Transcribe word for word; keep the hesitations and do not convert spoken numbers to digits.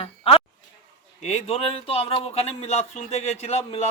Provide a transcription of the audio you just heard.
এই ধরে তো আমরা ওখানে মিলাদ শুনতে গেছিলাম, মিলাদ।